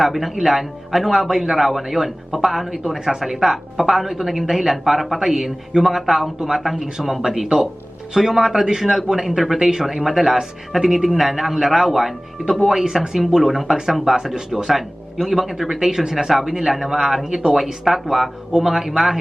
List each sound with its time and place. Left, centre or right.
0.0 s a woman's voice: centre
2.9 s a woman's voice: centre
14.0 s speech: centre
14.7 s a woman's voice: centre
16.8 s a woman's voice: centre